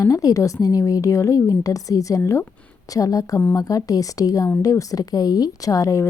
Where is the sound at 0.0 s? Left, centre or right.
Left.